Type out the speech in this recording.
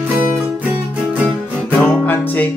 No, I take.